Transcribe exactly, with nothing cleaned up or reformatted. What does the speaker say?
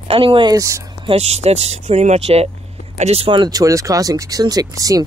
Anyways, that's, that's pretty much it. I just wanted to tour this crossing since it seems